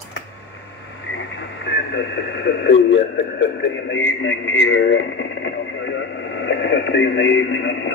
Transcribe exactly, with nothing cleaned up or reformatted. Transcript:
Yeah, we just turned uh, six fifty, uh, six fifty in the evening here. Uh, six fifty in the evening.